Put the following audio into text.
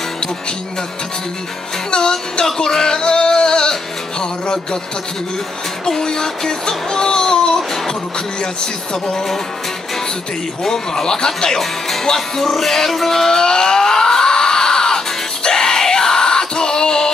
時が経つ、なんだこれ、腹が立つ、ぼやけそう、この悔しさも。ステイホームは分かったよ、忘れるな。ステイアウト。